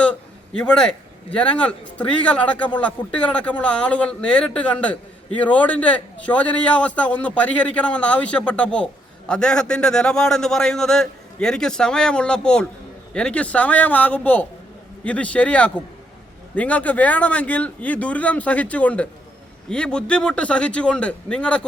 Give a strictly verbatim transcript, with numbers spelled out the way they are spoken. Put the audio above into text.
ഇവിടെ ജനങ്ങൾ, സ്ത്രീകൾ അടക്കമുള്ള, കുട്ടികളടക്കമുള്ള ആളുകൾ നേരിട്ട് കണ്ട് ഈ റോഡിന്റെ ശോചനീയാവസ്ഥ ഒന്ന് പരിഹരിക്കണമെന്ന് ആവശ്യപ്പെട്ടപ്പോൾ അദ്ദേഹത്തിന്റെ നിലപാടെന്ന് പറയുന്നത്, എനിക്ക് സമയമുള്ളപ്പോൾ, എനിക്ക് സമയമാകുമ്പോൾ ഇത് ശരിയാക്കും, നിങ്ങൾക്ക് വേണമെങ്കിൽ ഈ ദുരിതം സഹിച്ചുകൊണ്ട്, ഈ ബുദ്ധിമുട്ട് സഹിച്ചുകൊണ്ട് നിങ്ങളുടെ.